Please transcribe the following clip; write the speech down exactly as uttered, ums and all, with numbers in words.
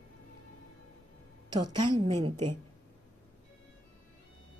Totalmente.